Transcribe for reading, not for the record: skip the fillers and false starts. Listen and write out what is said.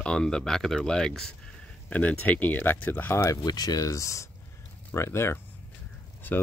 On the back of their legs and then taking it back to the hive, which is right there. So